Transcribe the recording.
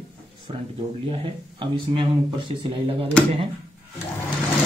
Front जोड़ लिया है। अब इसमें हम ऊपर से सिलाई लगा देते हैं।